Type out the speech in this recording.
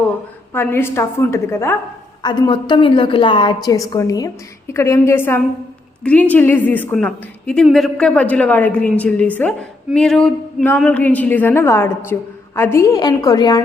Paneer stuff ఉంటుంది కదా, అది మొత్తం ఇందులోకి ఇలా యాడ్ చేసుకొని ఇక్కడ ఏం చేసాం, గ్రీన్ చిల్లీస్ తీసుకున్నాం. ఇది మిరపకాయ బజ్జీలో వాడే గ్రీన్ చిల్లీస్, మీరు normal green chillies అయినా వాడచ్చు. అది అండ్ కొరియాండర్.